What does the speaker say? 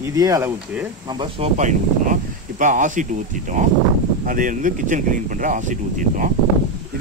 இதே அளவுக்கு நம்ம சோப் ஆயில் ஊற்றணும். இப்போ ஆசிட் ஊற்றிட்டோம். அதை வந்து கிச்சன் க்ளீன் பண்ணுற ஆசிட் ஊற்றிட்டோம்.